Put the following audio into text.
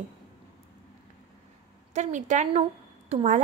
तर मित्रांनो, तुम्हाला.